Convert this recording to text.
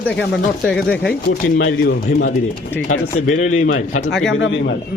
দেখে আমরা নটটা আগে দেখাই। কঠিন মাইর দিব ভাই মাদিরে, খাঁচাতে বেরোলেই মাইর, খাঁচাতে আগে আমরা বেরোলেই মাইর।